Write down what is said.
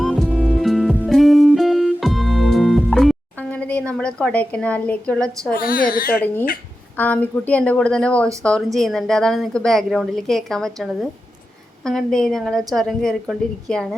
അങ്ങനെ ദേ നമ്മൾ കൊടൈക്കനാലിലേക്കുള്ള ചുരം കയറി തുടങ്ങി. ആമിക്കുട്ടി എന്റെ കൂടെ തന്നെ വോയിസ് ഓവറും ചെയ്യുന്നുണ്ട്. അതാണ് നിങ്ങൾക്ക് ബാക്ക്ഗ്രൗണ്ടിൽ കേൾക്കാൻ പറ്റണത്. അങ്ങനെ ദേ ഞങ്ങൾ ചുരം കയറിക്കൊണ്ടിരിക്കുകയാണ്.